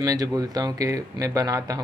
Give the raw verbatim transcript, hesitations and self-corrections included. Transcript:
मैं जो बोलता हूँ कि मैं बनाता हूँ।